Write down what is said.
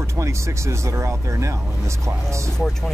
426s that are out there now in this class?